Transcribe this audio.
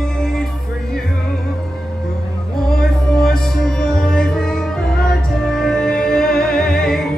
For you, your reward for surviving the day.